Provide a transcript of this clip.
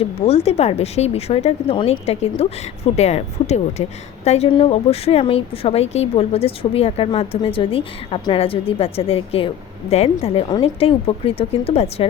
বলতে পারবে সেই বিষয়টা কিন্তু অনেকটা কিন্তু ফুটে ফুটে ওঠে। তাই জন্য অবশ্যই আমি সবাইকেই বলবো যে ছবি আঁকার মাধ্যমে যদি আপনারা যদি বাচ্চাদেরকে দেন, তাহলে অনেকটাই উপকৃত কিন্তু বাচ্চারা।